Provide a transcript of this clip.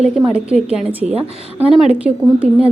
മടക്കി വെക്കുകയാണ് ചെയ്യുക. അങ്ങനെ മടക്കി വെക്കുമ്പോൾ പിന്നെ.